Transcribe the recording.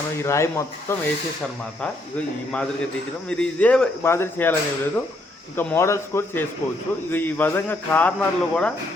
ఈ రాయి మొత్తం వేసేసి అనమాట. ఇగో ఈ మాదిరిగా దిగిన మీరు ఇదే మాదిరి చేయాలని లేదు, ఇంకా మోడల్స్ కూడా చేసుకోవచ్చు. ఇక ఈ విధంగా కార్నర్లో కూడా.